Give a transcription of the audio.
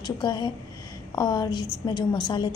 चुका है और इसमें जो मसाले।